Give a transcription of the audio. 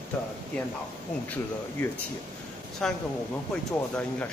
的电脑控制的乐器。下一个我们会做的应该。